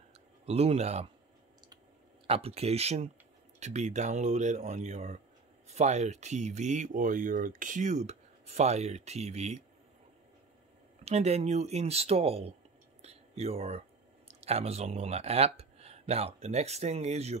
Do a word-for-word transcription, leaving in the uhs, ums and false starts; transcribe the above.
Luna application to be downloaded on your Fire T V or your Cube Fire T V, and then you install your Amazon Luna app. Now, the next thing is you